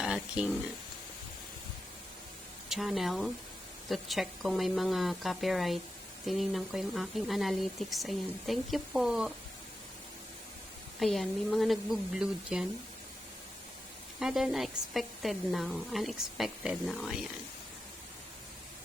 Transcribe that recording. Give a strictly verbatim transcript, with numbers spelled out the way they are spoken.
Aking channel to check kung may mga copyright. Tiningnan ko yung aking analytics. Ayan. Thank you po. Ayan, may mga nagbo-blue dyan. And unexpected now. Unexpected now. Ayan.